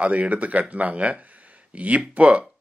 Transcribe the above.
அதை எடுத்து கட்டினாங்க. இப்போ